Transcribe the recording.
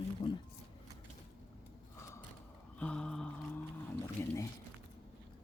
이거는 아, 모르겠네.